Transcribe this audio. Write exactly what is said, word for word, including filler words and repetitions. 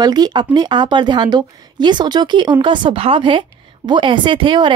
बल्कि अपने आप पर ध्यान दो। ये सोचो कि उनका स्वभाव है, वो ऐसे थे और।